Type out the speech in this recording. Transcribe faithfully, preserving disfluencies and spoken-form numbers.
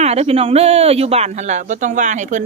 เด้อพี่น้องเด้ออยู่บ้านหั่นล่ะบ่ต้องว่าให้เพิ่น